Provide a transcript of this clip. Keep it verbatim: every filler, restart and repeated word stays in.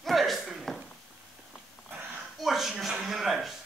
Нравишься ты мне. Очень уж ты мне нравишься.